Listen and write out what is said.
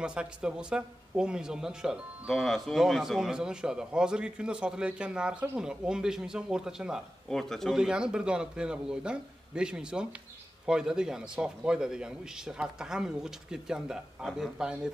28 ta bo'lsa, 10 ming so'mdan tushadi. Donasi 10 ming so'm. Donasi 10 ming so'mdan tushadi. Hozirgi kunda sotilayotgan narxi buni 15 ming so'm o'rtacha narx. O'rtacha. U degani bir dona penoblokdan 5 ming so'm foyda degani, sof foyda degani. Bu ishchi haqqi hamma yo'g'i chiqib ketganda, обед, paynet.